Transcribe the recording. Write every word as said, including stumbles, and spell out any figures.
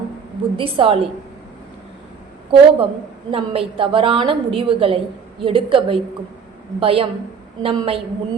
புத்திசாலி. கோபம் நம்மை தவறான முடிவுகளை எடுக்க வைக்கும். பயம் நம்மை.